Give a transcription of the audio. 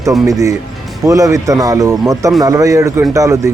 9. పూల విత్తనాలు మొత్తం 47 క్వింటాలు.